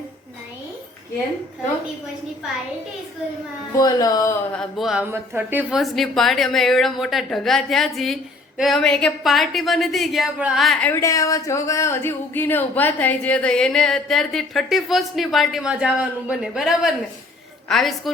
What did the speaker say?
નહીં. કેમ તો? 31ની પાર્ટી સ્કૂલમાં. બોલો, આમાં 31ની પાર્ટી. અમે એવડા મોટા ઢગા થયા છીએ તો અમે એકે પાર્ટીમાં નથી ગયા, પણ આ એવડા એવા છોકરા હજી ઉગીને ઊભા થાય છે તો એને અત્યારથી 31ની પાર્ટીમાં જવાનું બને, બરાબર ને? આવી સ્કૂલ.